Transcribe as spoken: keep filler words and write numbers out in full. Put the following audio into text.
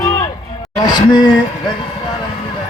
Lakshmi.